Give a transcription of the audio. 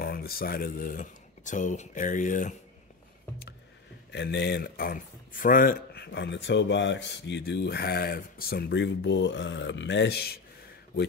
Along the side of the toe area. And then on front, on the toe box, you do have some breathable mesh, which